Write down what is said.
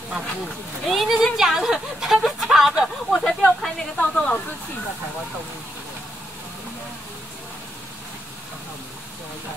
哪只？哎，那是假的，那是假的，我才不要拍那个盗洞老师气。在台湾动物区。那我们现在。